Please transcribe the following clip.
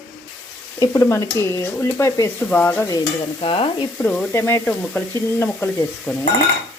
ఇప్పుడు మనకి ఉల్లిపాయ పేస్ట్ బాగా వేయింది కనుక ఇప్పుడు టమాటో ముక్కలు చిన్న ముక్కలు చేసుకొని.